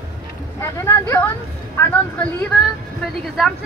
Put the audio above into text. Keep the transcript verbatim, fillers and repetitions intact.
Erinnern wir uns an unsere Liebe für die gesamte